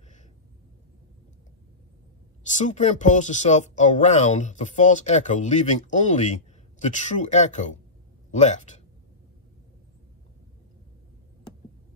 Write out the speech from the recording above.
Superimpose itself around the false echo, leaving only the true echo left.